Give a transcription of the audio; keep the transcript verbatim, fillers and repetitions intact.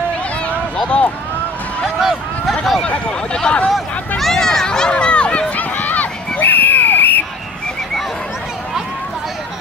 攞波，tackle tackle，我要單。